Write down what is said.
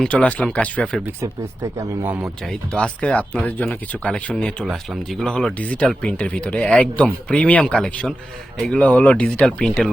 চলে আসলাম কাশফিয়া ফেব্রিক্সের পেজ থেকে, আমি মোহাম্মদ জাহিদ। তো আজকে আপনাদের জন্য কিছু কালেকশন নিয়ে চলে আসলাম, যেগুলো হলো ডিজিটাল প্রিন্টের ভিতরে একদম প্রিমিয়াম কালেকশন। এগুলো হলো ডিজিটাল প্রিন্টের।